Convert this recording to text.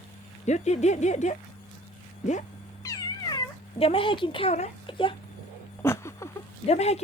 เดี๋ยวเดี๋ยวเดี๋ยวเดี๋ยวเดี๋ยวเดี๋ยวเดี๋ยวไม่ให้กินข้าวนะเดี๋ยวเดี๋ยวไม่ให้กิน